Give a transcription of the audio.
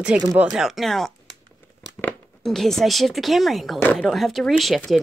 I'll take them both out now in case I shift the camera angle and I don't have to reshift it.